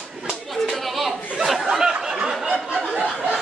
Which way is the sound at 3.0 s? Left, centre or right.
Right.